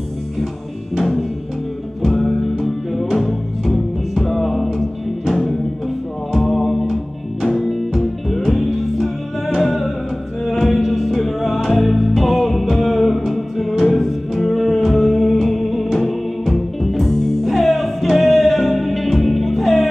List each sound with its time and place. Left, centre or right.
0.9 s drum kit: centre
2.0 s music: centre